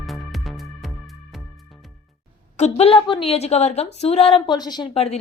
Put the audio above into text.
కుత్బుల్లాపూర్ నియోజకవర్గం Suraram police station పరిధిలో.